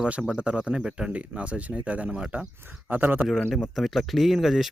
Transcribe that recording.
వర్షం పడ్డ తర్వాతనే పెట్టండి. నా సజెషన్ అయితే అదనమాట. ఆ తర్వాత చూడండి మొత్తం ఇట్లా క్లీన్గా చేసి.